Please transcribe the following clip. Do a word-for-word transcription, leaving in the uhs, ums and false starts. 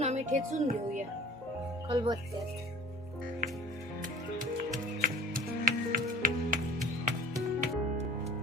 आम्ही ठेचून घेऊया खलबत्त्यात.